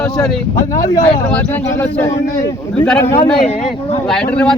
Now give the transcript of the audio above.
వస్తుంది. అది నాది కాదా? హైదరాబాద్ నుంచి ఇట్లా వస్తుంది. కరెక్ట్ ఉన్నాయి. హైదరాబాద్.